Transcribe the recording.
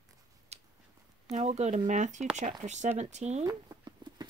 Now we'll go to Matthew chapter 17.